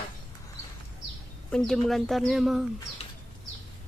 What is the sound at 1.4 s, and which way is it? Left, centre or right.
Speech, centre.